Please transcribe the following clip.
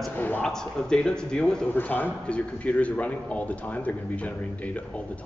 A lot of data to deal with over time because your computers are running all the time. They're going to be generating data all the time.